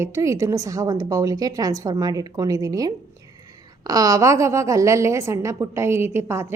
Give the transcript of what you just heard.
ಆಯಿತು. ಇದನ್ನು ಸಹ ಒಂದು ಬೌಲಿಗೆ ಟ್ರಾನ್ಸ್ಫರ್ ಮಾಡಿ ಇಟ್ಕೊಂಡಿದ್ದೀನಿ. ಅವಾಗವಾಗ ಅಲ್ಲಲ್ಲೇ ಸಣ್ಣ ಪುಟ್ಟ ಈ ರೀತಿ ಪಾತ್ರೆ.